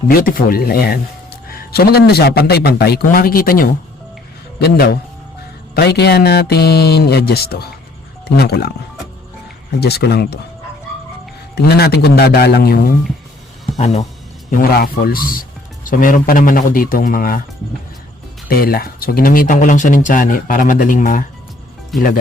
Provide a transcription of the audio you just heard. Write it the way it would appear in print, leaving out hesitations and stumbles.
Beautiful. Ayan. So maganda siya, pantay-pantay. Kung makikita nyo, ganda oh. Try kaya natin i-adjust to. Tingnan ko lang. Adjust ko lang to. Tingnan natin kung dadalang yung ano, yung ruffles. So meron pa naman ako dito mga tela. So ginamitan ko lang siya ng tsane para madaling mailagay.